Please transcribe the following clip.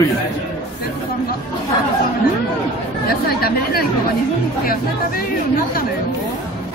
生徒さんが野菜食べれない子が日本に来て野菜食べれるようになったのよ。